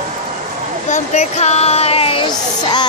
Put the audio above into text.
Bumper cars.